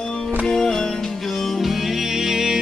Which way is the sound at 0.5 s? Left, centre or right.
Centre.